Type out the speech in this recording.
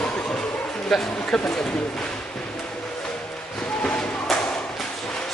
对，你可本。